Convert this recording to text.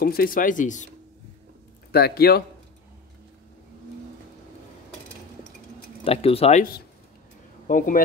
Como vocês fazem isso? Tá aqui, ó. Tá aqui os raios. Vamos começar.